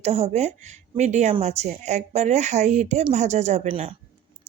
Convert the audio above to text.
হবে মিডিয়াম আছে, একবারে হাই হিটে ভাজা যাবে না।